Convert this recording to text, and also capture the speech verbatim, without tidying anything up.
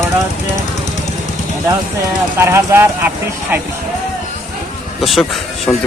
ওটা হচ্ছে এটা হচ্ছে চার হাজার আটত্রিশ সাঁত্রিশশো। দর্শক শুনতে।